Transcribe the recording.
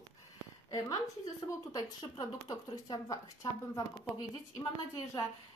Mam dzisiaj ze sobą tutaj trzy produkty, o których chciałabym Wam opowiedzieć i mam nadzieję, że